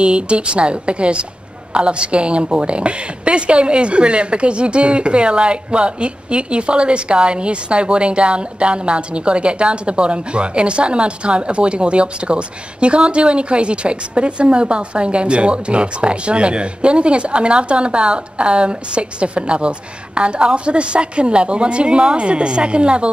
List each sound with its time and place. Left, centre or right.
0.0 s a woman's voice: right